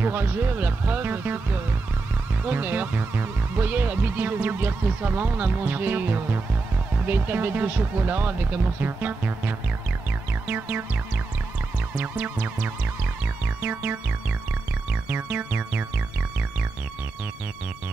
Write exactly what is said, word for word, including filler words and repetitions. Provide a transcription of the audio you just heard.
Courageux, la preuve, c'est que on erre. Vous voyez, à midi, je vais vous le dire sincèrement, on a mangé euh, une tablette de chocolat avec un morceau de pain.